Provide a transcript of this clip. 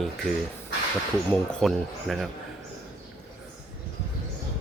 นี่คือวัตถุมงคลนะครับ